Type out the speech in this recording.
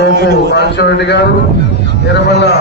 కాళేశ్వరరెడ్డి గారు, ఎర్రమల్ల.